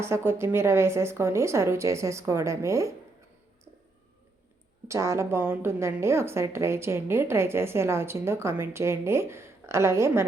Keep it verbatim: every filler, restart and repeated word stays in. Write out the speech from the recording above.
కాస్త కొత్తిమీర వేసేసుకొని సర్వ్ చేసేసుకోవడమే. చాలా బాగుంటుందండి. ఒకసారి ట్రై చేయండి. ట్రై చేసి ఎలా వచ్చిందో కామెంట్ చేయండి. అలాగే మన.